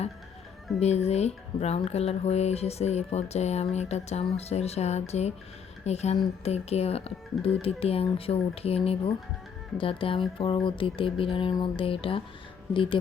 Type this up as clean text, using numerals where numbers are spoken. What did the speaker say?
ভেজে brown colour হয়ে এসেছে। এ পর্যায়ে আমি একটা চামচের সাহায্যে এখান থেকে 2/3 উঠিয়ে নেব, যাতে আমি পরবর্তীতে বিরিয়ানির মধ্যে এটা দিতে।